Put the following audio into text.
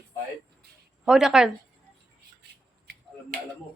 Five. Hold Carl. Alam na alam mo.